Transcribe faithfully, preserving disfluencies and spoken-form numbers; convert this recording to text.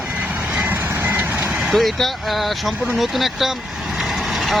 তো এটা সম্পূর্ণ নতুন একটা।